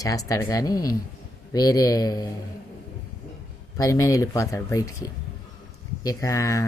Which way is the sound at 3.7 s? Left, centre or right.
Centre.